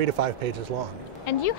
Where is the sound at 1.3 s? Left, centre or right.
Left.